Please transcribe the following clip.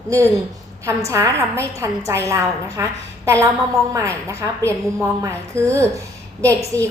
1. ทำช้าทำไม่ทันใจเรานะคะ แต่เรามามองใหม่นะคะ เปลี่ยนมุมมองใหม่คือเด็ก4